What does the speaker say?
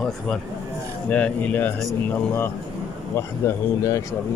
أكبر، لا إله إلا الله وحده لا شريك.